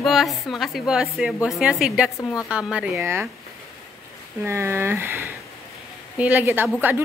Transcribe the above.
Bos, makasih bos ya. Bosnya sidak semua kamar ya. Nah, ini lagi tak buka dulu.